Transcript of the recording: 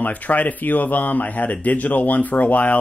I've tried a few of them. I had a digital one for a while.